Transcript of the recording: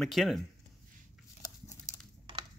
MacKinnon.